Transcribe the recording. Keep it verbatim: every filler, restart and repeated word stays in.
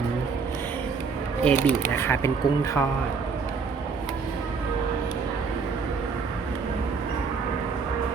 เอบินะคะ เป็นกุ้งทอด